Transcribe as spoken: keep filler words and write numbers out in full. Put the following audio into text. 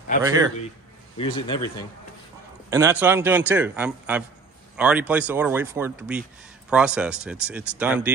Right here. Absolutely. We use it in everything. And that's what I'm doing too. I'm, I've already placed the order, wait for it to be processed. It's, it's done Yep. deal.